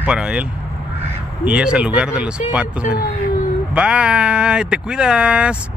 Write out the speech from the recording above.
Para él. Y es el lugar de los patos, miren. Bye, te cuidas.